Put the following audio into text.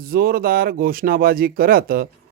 जोरदार घोषणाबाजी करत.